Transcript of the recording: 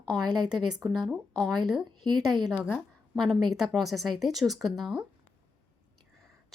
Oil అయితే వేసుకున్నాను. Oil heat అయ్యేలోగా మనం మిగతా ప్రాసెస్ అయితే చూసుకుందాం.